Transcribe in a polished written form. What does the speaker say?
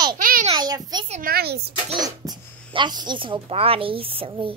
Hannah, your face is mommy's feet. Not she's whole body, silly.